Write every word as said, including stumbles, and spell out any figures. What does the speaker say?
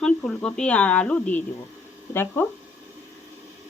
এখন ফুলকপি আর আলু দিয়ে দেবো। দেখো।